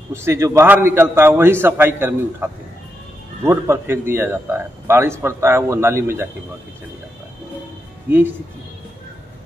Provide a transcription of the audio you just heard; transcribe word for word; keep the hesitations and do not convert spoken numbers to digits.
उससे जो बाहर निकलता है वही सफाई कर्मी उठाते हैं, रोड पर फेंक दिया जाता है। बारिश पड़ता है वो नाली में जाके बह के चले जाता है। ये स्थिति है।